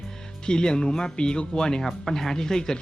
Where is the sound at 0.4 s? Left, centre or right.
Centre.